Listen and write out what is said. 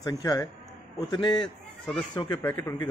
संख्या है उतने सदस्यों के पैकेट उनके।